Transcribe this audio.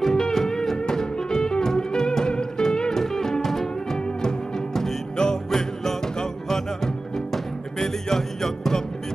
Inā wela kāu hana, e peli ai aku ka.